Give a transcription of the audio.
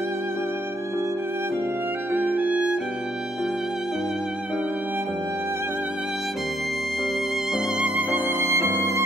(no speech)